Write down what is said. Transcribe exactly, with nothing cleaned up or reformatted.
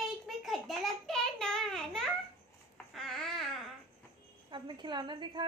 इसमें खड्डा लगता है ना, है ना? हाँ। अपने खिलौना दिखा।